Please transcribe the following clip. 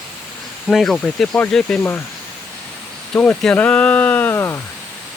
Neeg zaum pem tej pob zeb pem mas coob tiag tiag na.